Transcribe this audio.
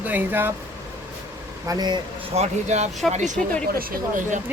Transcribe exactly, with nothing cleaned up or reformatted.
হিজাব, মানে শর্ট হিজাব, সব কিছুই তৈরি করতে পারবেন।